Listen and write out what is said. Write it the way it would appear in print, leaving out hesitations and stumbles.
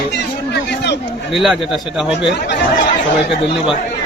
লীলা যেটা সেটা হবে। সবাইকে ধন্যবাদ।